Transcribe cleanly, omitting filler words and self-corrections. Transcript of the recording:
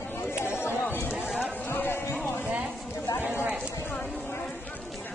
Back, and right.